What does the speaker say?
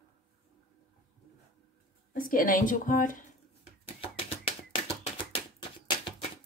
Let's get an angel card.